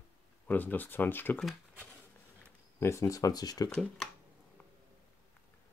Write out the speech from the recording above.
Oder sind das 20 Stücke? Ne, es sind 20 Stücke.